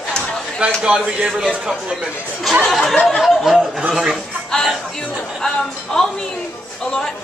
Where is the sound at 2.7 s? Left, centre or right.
Centre.